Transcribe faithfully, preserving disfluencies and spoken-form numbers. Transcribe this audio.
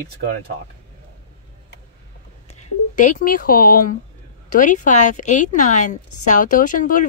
Let's go ahead and talk. Take me home. thirty-five eighty-nine South Ocean Boulevard.